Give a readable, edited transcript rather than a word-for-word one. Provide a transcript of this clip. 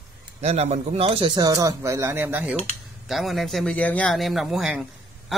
Nên là mình cũng nói sơ sơ thôi, vậy là anh em đã hiểu. Cảm ơn anh em xem video nha. Anh em nào mua hàng.